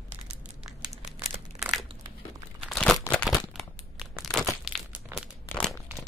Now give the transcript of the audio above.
(no speech)